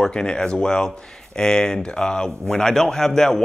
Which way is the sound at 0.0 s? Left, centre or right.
Centre.